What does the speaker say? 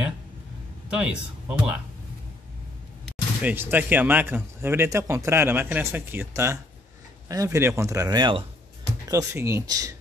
Então é isso, vamos lá. Gente, tá aqui a máquina. Eu virei até ao contrário, a máquina é essa aqui, tá? Aí eu virei ao contrário ela, que é o seguinte.